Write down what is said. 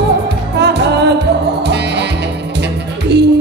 하고.